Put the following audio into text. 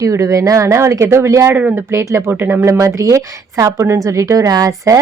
விடுவேனா. ஆனால் அவளுக்கு ஏதோ விளையாடணும், இந்த பிளேட்டில் போட்டு நம்மள மாதிரியே சாப்பிடணும்னு சொல்லிட்டு ஒரு ஆசை.